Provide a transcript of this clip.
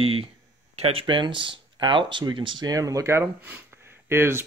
The catch bins out so we can see them and look at them is